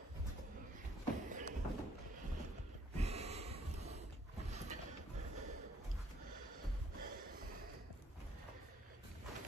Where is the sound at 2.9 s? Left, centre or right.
Centre.